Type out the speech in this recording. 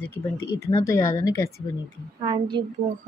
की बनी थी, इतना तो याद है ना कैसी बनी थी? हाँ जी, बहुत।